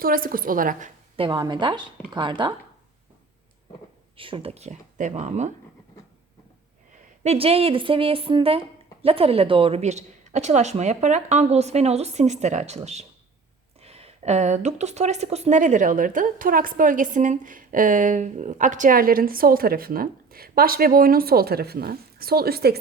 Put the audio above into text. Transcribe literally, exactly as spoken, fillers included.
Thoracicus olarak devam eder yukarıda. Şuradaki devamı. Ve C yedi seviyesinde laterale doğru bir açılaşma yaparak angulus venosus sinister'e açılır. E, ductus thoracicus nereleri alırdı? Toraks bölgesinin e, akciğerlerin sol tarafını, baş ve boynun sol tarafını, sol üst.